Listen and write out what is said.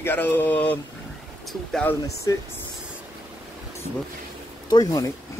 We got a 2006 300.